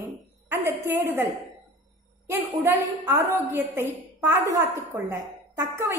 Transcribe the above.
அந்த தேடுதல் என் உடலின் ஆரோக்கியத்தை பாதுகாத்துக் கொள்ள, தக்க.